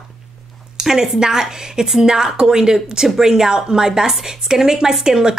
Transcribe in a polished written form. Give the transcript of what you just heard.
And it's not going to bring out my best. It's going to make my skin look